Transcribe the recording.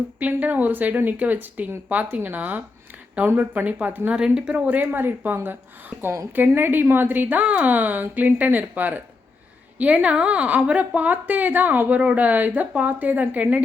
Clinton ஒரு சைடும் நிற்க வச்சுட்டிங்க பார்த்தீங்கன்னா, டவுன்லோட் பண்ணி பார்த்தீங்கன்னா ரெண்டு பேரும் ஒரே மாதிரி இருப்பாங்க. இருக்கும். கென்னடி மாதிரி தான் கிளின்டன் இருப்பார். ஏன்னா அவரை பார்த்தே தான், அவரோட இதை பார்த்தே தான் கென்னடி.